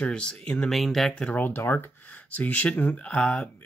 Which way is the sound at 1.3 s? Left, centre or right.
Left.